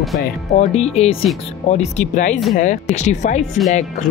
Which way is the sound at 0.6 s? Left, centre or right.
Left.